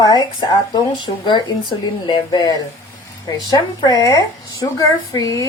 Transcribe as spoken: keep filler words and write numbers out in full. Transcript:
Spike sa atong sugar insulin level. Kay syempre, sugar-free.